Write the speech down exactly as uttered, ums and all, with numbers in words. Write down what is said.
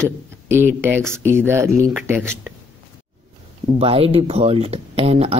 A text is the link text. By default, an